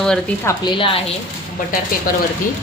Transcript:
वरती थापलेलं आहे बटर पेपरवरती.